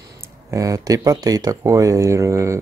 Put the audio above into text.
Taip pat tai įtakoja ir.